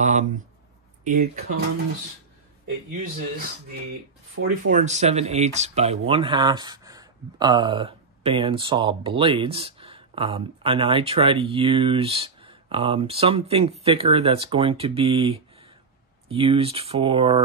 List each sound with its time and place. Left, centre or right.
0.0 s speech: right
4.6 s speech: right